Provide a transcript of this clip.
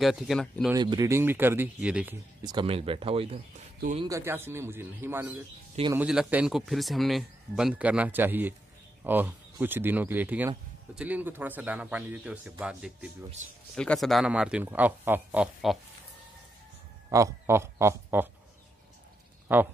ठीक है ना। इन्होंने ब्रीडिंग भी कर दी, ये देखिए इसका मेल बैठा हुआ इधर। तो इनका क्या सीन है मुझे नहीं मालूम है, ठीक है ना। मुझे लगता है इनको फिर से हमने बंद करना चाहिए और कुछ दिनों के लिए, ठीक है ना। तो चलिए इनको थोड़ा सा दाना पानी देते हैं, उसके बाद देखते हैं व्यूअर्स। हल्का सा दाना मारते हैं इनको। आओ आओ आओ आओ आओ आओ आओ आओ आओ।